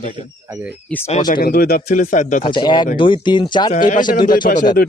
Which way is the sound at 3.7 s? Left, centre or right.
Left.